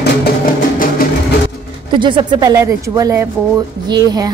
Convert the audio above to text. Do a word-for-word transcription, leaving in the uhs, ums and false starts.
तो जो सबसे पहला रिचुअल है वो ये है।